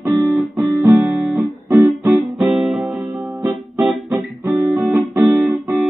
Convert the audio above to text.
(no speech)